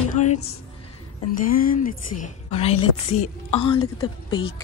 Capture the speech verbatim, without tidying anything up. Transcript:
Hearts. And then let's see. All right, let's see. Oh, look at the bake.